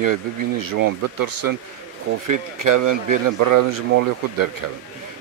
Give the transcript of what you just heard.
Bibînin ji wan bitirsin, xofê dikevin, bêlin birevin ji malê xwe derkevin.